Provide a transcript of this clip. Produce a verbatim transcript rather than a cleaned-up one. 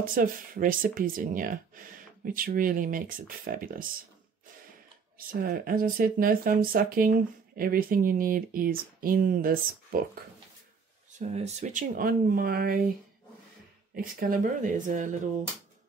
Lots of recipes in here, which really makes it fabulous. So as I said, no thumb sucking. Everything you need is in this book. So switching on my Excalibur, there's a little